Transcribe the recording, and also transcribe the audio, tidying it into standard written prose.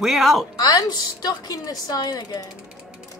Way out. I'm stuck in the sign again.